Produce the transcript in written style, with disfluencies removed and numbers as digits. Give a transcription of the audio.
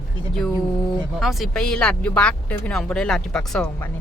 อยู่เฮาสิไปลัดอยู่บักเด้อพี่น้องบ่ได้ลัดอยู่ปากซองบัดนี้